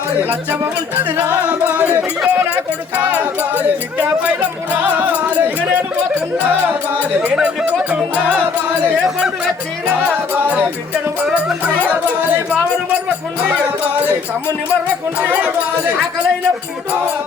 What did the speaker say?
లచ్చమ్మ ఉంటదిరా. అయ్యో నా కొడుక, బిడ్డ పైలమురా, ఇక నేను పోతున్నా, నేను వెళ్ళిపోతున్నా. ఏ పండుగ వచ్చినా నా బిడ్డను మరవకుండ్రి, నీ బావను మరవకుండ్రి, నీ తమ్ముని మరవకుండ్రి. ఆకలైనప్పుడు.